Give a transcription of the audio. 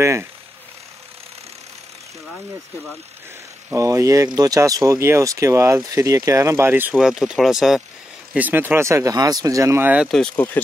चलाएंगे इसके बाद। और ये एक दो चास हो गया, उसके बाद फिर ये क्या है ना, बारिश हुआ तो थोड़ा सा इसमें थोड़ा सा घास जन्मा है, तो इसको फिर।